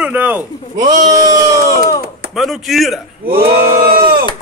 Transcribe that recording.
Não. Uou! Mano Kira. Uou!